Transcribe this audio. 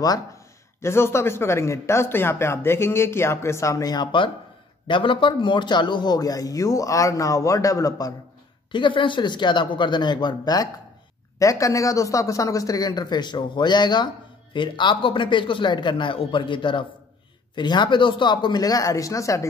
बार जैसे दोस्तों आप इस पर करेंगे टच तो यहाँ पे आप देखेंगे कि आपके सामने यहाँ पर डेवलपर मोड चालू हो गया, you are now a developer. ठीक है फ्रेंड्स, फिर इसके बाद आपको कर देना है एक बार बैक। बैक करने का दोस्तों आपके सामने किस तरीके का इंटरफेस शो हो जाएगा। फिर आपको अपने पेज को स्लाइड करना है ऊपर की तरफ। फिर यहाँ पे दोस्तों आपको मिलेगा एडिशनल सेटिंग।